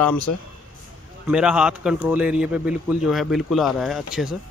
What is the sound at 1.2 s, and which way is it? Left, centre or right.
Speech, centre.